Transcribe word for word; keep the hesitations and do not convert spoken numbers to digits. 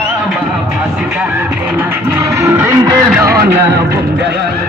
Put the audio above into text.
మా బాసికాలు. బిందెలోన బొంగరాలు.